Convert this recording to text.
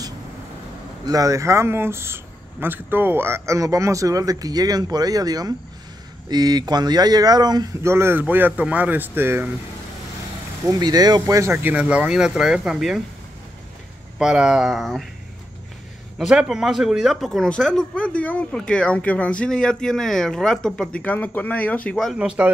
La dejamos, más que todo, nos vamos a asegurar de que lleguen por ella, digamos. Y cuando ya llegaron, yo les voy a tomar un video, pues, a quienes la van a ir a traer también. Para, no sé, para más seguridad, para conocerlos, pues, digamos, porque aunque Francine ya tiene rato platicando con ellos, igual no está de